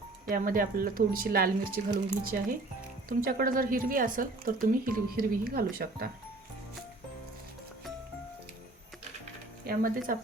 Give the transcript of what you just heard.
यामध्ये आपल्याला थोडीशी लाल मिरची घालून घ्यायची आहे. तुमच्याकडे जर हिरवी असेल तर तुम्ही हिरवीही घालू शकता. यामध्येच.